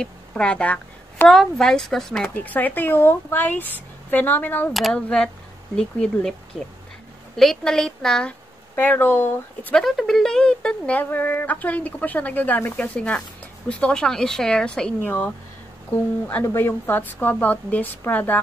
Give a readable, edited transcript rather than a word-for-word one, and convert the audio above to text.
Product from Vice Cosmetics. So, ito yung Vice Phenomenal Velvet Liquid Lip Kit. Late na late na, pero it's better to be late than never. Actually, hindi ko pa siya nagagamit kasi nga gusto ko siyang i-share sa inyo kung ano ba yung thoughts ko about this product.